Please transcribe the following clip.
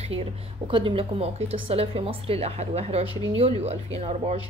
خير. أقدم لكم مواقيت الصلاة في مصر الأحد 21 يوليو 2024.